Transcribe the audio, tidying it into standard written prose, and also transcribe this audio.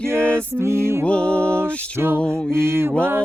Jest miłością i